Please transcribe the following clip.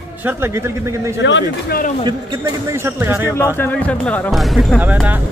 शर्त लग गई, चल कितने कितने की शर्त लग गई? कितने कितने की शर्त लगा रहे हो? ब्लॉग चैनल की शर्त लगा रहा हूँ। अब है ना।